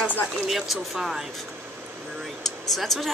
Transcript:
I was not going to be up till 5. Right. So that's what